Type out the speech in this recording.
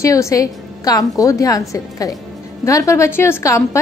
उसे काम को ध्यान से करें। घर पर बच्चे उस काम पर।